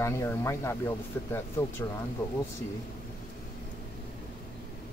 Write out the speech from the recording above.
On here, I might not be able to fit that filter on, but we'll see.